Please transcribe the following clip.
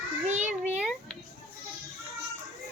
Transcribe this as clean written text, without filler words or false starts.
We will.